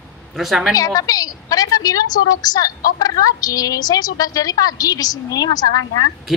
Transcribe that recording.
Terus sampean mau Iya, tapi mereka bilang suruh oper lagi. Saya sudah dari pagi di sini masalahnya.